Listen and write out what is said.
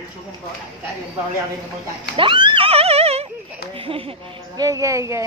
Xuống em bò lại cái đường bò leo lên bò chạy. Đó. Ghê ghê ghê.